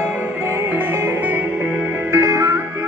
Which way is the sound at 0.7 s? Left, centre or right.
Right.